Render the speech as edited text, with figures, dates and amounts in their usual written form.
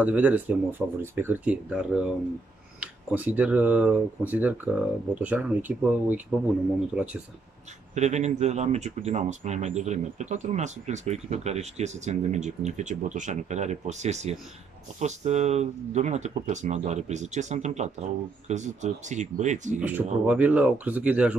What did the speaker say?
De vedere suntem favoriți pe hârtie, dar consider că Botoșani are o echipă bună în momentul acesta. Revenind la meciul cu Dinamo, spuneai mai devreme, pe toată lumea a surprins că o echipă care știe să țină de minge, cum e FC Botoșani, care are posesie, a fost dominată copios în a doua repriză. Ce s-a întâmplat? Au căzut psihic băieții? Nu știu, probabil au crezut că e de ajuns.